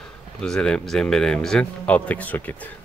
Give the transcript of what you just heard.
Bu da zembereğimizin alttaki soketi.